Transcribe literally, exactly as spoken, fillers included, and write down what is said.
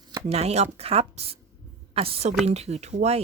Knight of Cups อัศวินถือถ้วย